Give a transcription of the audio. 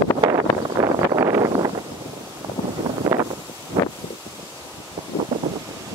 (no speech)